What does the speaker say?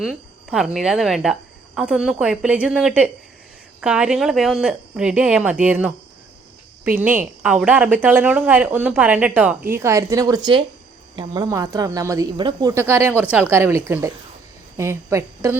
പറഞ്ഞില്ലാന്ന് വേണ്ട, അതൊന്നും കുഴപ്പമില്ല. ഇജ്ജൊന്നും ഇങ്ങോട്ട് കാര്യങ്ങൾ വേഗം ഒന്ന് റെഡി ആയാൽ മതിയായിരുന്നു. പിന്നെ അവിടെ അറബിത്തള്ളനോടും കാര്യം ഒന്നും പറയണ്ട കേട്ടോ ഈ കാര്യത്തിനെ കുറിച്ച്. നമ്മൾ മാത്രം അറിഞ്ഞാൽ മതി. ഇവിടെ കൂട്ടക്കാരെ ഞാൻ കുറച്ച് ആൾക്കാരെ വിളിക്കുന്നുണ്ട്. പെട്ടെന്ന്.